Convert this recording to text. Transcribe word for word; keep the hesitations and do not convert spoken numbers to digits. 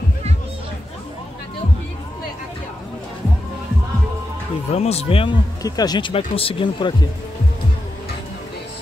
E vamos vendo o que que a gente vai conseguindo por aqui.